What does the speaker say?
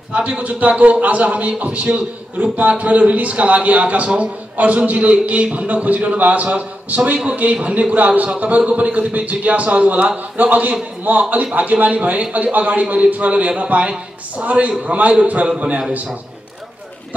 फाटेको जुत्ताको आज हामी अफिसियल रूपमा ट्रेलर रिलिजका लागि आएका छौँ। अर्जुनजीले केही भन्न खोजिरहनु भएको छ, सबैको केही भन्ने कुराहरू छ, तपाईँहरूको पनि कतिपय जिज्ञासाहरू होला। र अघि म अलि भाग्यमानी भएँ, अलि अगाडि मैले ट्रेलर हेर्न पाएँ, साह्रै रमाइलो ट्रेलर बनाएर रहेछ।